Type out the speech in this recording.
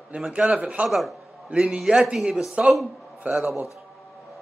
لمن كان في الحضر لنيته بالصوم فهذا باطل.